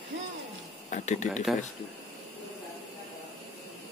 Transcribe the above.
Ada di Ada. Facebook.